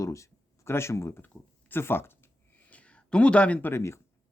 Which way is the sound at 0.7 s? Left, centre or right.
Left.